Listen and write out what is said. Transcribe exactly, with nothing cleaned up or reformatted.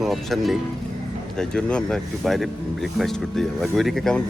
Option নেই, তাই জন্য আমরা একটু বাইরে ব্রেকফাস্ট করতে যাবো। আর গৈরিকা কেমন?